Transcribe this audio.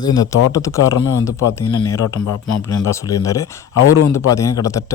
இந்த தோட்டத்துக்காரருமே வந்து பார்த்திங்கன்னா நீரோட்டம் பார்ப்போம் அப்படின்னு தான் சொல்லியிருந்தார். அவரும் வந்து பார்த்திங்கன்னா கிட்டத்தட்ட